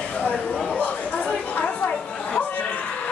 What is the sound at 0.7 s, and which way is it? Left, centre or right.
Chatter, left.